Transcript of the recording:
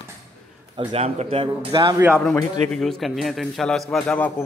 Exam करते हैं। Exam भी आपने वही ट्रिक यूज़ करनी है। तो इंशाल्लाह उसके बाद जब आपको।